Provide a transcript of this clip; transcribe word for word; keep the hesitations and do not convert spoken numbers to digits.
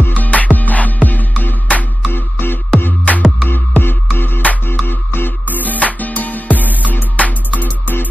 (no speech)